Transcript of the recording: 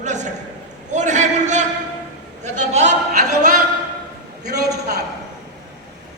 मुलासाठी. कोण आहे मुलगा? त्याचा बाप, आजोबा फिरोज खान.